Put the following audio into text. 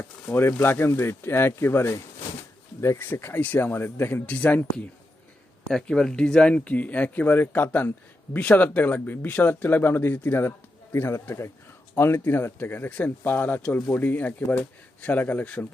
ওরে black and red একেবারে দেখছে, খাইছে আমারে। দেখেন ডিজাইন কি, একেবারে ডিজাইন কি, একেবারে কাতান। 20,000 টাকা লাগবে, 20,000 টাকা লাগবে। আমরা দিয়েছি 3,000 টাকায়, অনলি 3,000 টাকায়। দেখছেন পাড়, আঁচল, বডি একেবারে সারা কালেকশন।